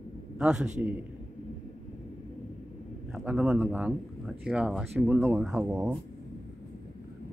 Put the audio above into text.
5시 약간 넘었는가 제가 아침 운동을 하고.